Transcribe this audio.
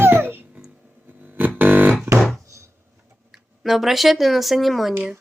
Не обращайте на це внимания.